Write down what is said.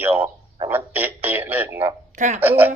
ยวให้มันเป๊ะๆ เลยเนาะ ค่ะปู่